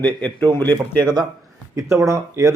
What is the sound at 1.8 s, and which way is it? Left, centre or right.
Speech, right.